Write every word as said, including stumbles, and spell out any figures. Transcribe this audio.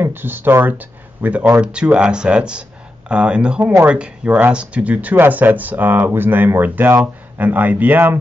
To start with our two assets. Uh, in the homework, you're asked to do two assets uh, whose name were Dell and I B M.